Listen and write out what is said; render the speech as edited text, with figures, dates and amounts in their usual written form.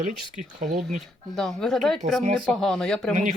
Металлический, холодный. Да, виглядають прям пластмаса. Непогано. Я прям На них.